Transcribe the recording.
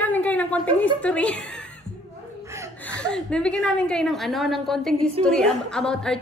Namin kayo ng konting history. Bibigyan namin kayo ng ano, ng konting history about our